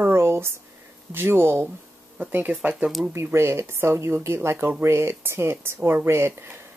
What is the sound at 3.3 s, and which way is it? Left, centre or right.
Speech, right.